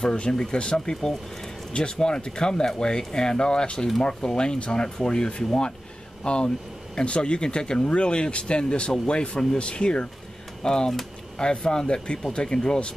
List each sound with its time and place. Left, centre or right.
0.0 s speech: left
5.0 s speech: left